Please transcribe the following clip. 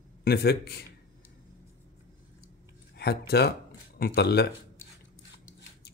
نفك حتى نطلع.